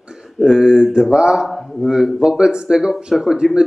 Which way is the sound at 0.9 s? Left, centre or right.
Centre.